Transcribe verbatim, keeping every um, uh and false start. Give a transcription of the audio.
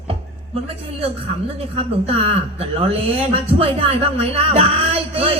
มันไม่ใช่เรื่องขำนั่นนี่ครับหลวงตา กันล้อเล่น มันช่วยได้บ้างไหมเล่า ได้สิ เคย